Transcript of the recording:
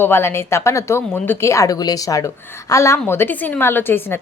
పోవాలనే తపనతో ముందుకే అడుగులేశాడు. అలా మొదటి సినిమాలో చేసిన.